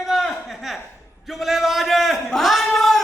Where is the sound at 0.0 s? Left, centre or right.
Centre.